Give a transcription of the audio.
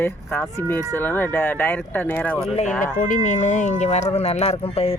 காசிமேட்ஸ் எல்லாம் டைரெக்டாக நேராக வரும். இல்லை இல்லை, பொடி மீன் இங்கே வர்றது நல்லாயிருக்கும். இப்போ.